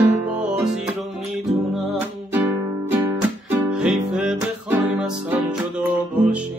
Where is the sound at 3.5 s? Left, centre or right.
Centre.